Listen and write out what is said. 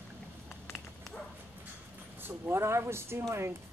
So what I was doing